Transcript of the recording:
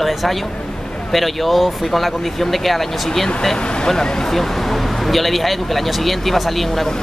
Los ensayos, pero yo fui con la condición de que al año siguiente, bueno, la condición, yo le dije a Edu que el año siguiente iba a salir en una compañía.